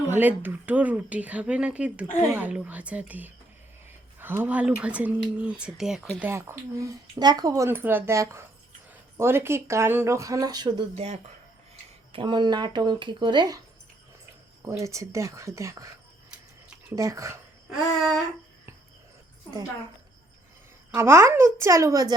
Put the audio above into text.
বলে দুটো রুটি খাবে নাকি দুটো আলু ভাজা দিয়ে, সব আলু ভাজা নিয়ে নিয়েছে। দেখো দেখো দেখো বন্ধুরা, দেখো ওর কি কাণ্ডখানা, শুধু দেখো কেমন নাটঙ্কি করে করেছে। দেখো দেখো দেখো দেখো, আবার নিচ্ছে আলু ভাজা।